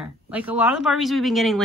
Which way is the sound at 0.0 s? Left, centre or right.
Centre.